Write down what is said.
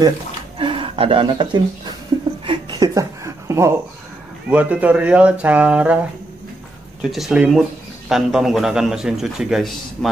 Ada anak kecil. Kita mau buat tutorial cara cuci selimut tanpa menggunakan mesin cuci guys.